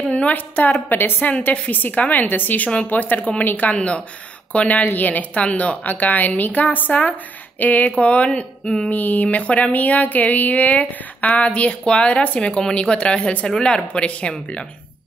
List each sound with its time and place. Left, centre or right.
0.1 s a woman's voice: left
8.9 s speech: left